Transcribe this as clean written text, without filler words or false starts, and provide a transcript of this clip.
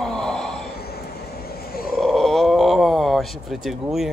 O, się prytyguje.